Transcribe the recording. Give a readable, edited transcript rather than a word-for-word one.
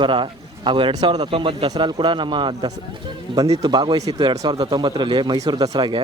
ಹಾಗೂ 2019 ದಸರಾಲ್ಲಿ ಕೂಡ ನಮ್ಮ ಬಂದಿತ್ತು, ಭಾಗವಹಿಸಿತ್ತು 2019ರಲ್ಲಿ ಮೈಸೂರು ದಸರಾಗೆ.